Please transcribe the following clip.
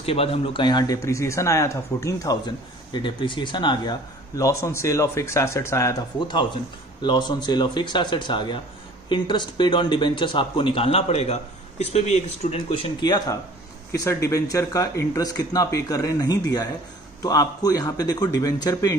उसके बाद हम लोग का यहाँ डेप्रिसिएशन आया था 14,000, ये डेप्रिसिएशन आ गया। Loss on sale of fix assets आया था 4,000, loss on sale of fix assets आ गया। Interest paid on debentures आपको निकालना पड़ेगा। इस पे भी एक स्टूडेंट क्वेश्चन किया था कि सर डिबेंचर का इंटरेस्ट कितना पे कर रहे हैं नहीं दिया है, तो आपको यहाँ पे देखो डिबेंचर पे।